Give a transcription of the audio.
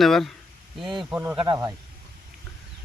এবার? এই 15 কাটা ভাই।